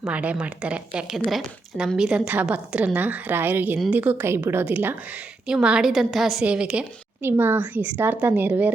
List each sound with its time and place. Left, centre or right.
0.1 s a woman's voice: right
1.1 s a woman's voice: centre
2.0 s a woman's voice: right
3.9 s a woman's voice: right
4.2 s a woman's voice: right
4.6 s a woman's voice: right
5.6 s a woman's voice: centre
6.1 s a woman's voice: centre
6.4 s a woman's voice: right
7.2 s a woman's voice: right
7.6 s a woman's voice: right